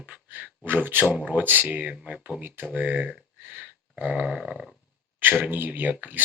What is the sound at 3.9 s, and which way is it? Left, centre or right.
Dog, centre.